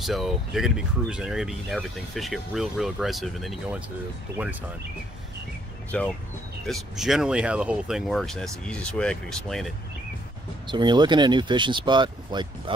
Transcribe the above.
So they're going to be cruising, they're going to be eating everything. Fish get real, real aggressive, and then you go into the wintertime. So that's generally how the whole thing works, and that's the easiest way I can explain it. So when you're looking at a new fishing spot, like I